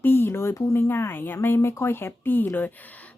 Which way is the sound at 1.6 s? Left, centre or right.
Left.